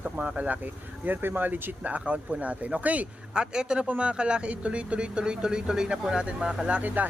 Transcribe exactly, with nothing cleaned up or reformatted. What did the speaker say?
Mga kalaki. Yan po yung mga legit na account po natin. Okay, at eto na po mga kalaki, ituloy, tuloy, tuloy, tuloy, tuloy na po natin mga kalaki dahil